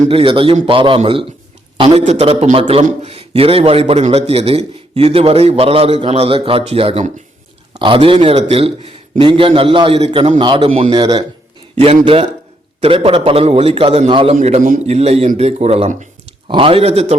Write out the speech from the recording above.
என்று எதையும் பாராமல் அனைத்து தரப்பு மக்களும் இறை வழிபாடு நடத்தியது இதுவரை வரலாறு காணாத காட்சியாகும். அதே நேரத்தில் நீங்க நல்லா இருக்கணும் நாடு முன்னேற என்ற திரைப்பட பாடல் ஒலிக்காத நாளும் இடமும் இல்லை என்றே கூறலாம்.